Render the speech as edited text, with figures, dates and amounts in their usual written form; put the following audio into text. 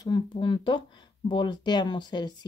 Un punto, volteamos el